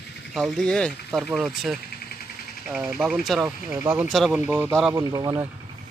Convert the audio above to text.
হাল দিয়ে তারপর হচ্ছে বাগান চারা বুনবো, দাঁড়া বুনবো, মানে।